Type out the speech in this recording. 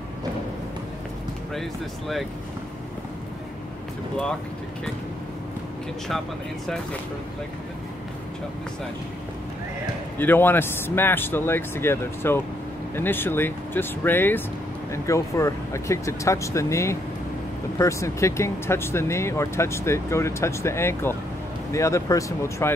Raise this leg to block, to kick. You can chop on the inside, so if her leg comes in, chop this side. You don't want to smash the legs together. So initially, just raise and go for a kick to touch the knee. The person kicking, touch the knee or go to touch the ankle. And the other person will try